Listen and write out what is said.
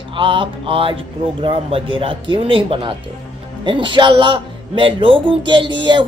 आप आज प्रोग्राम वगैरह क्यों नहीं बनाते? इंशाअल्लाह मैं लोगों के लिए।